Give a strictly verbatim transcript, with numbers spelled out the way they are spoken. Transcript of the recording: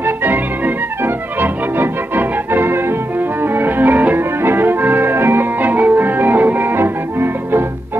(no speech)